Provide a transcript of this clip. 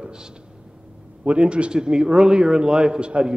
What interested me earlier in life was how do you